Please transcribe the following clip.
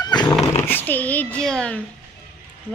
Stage.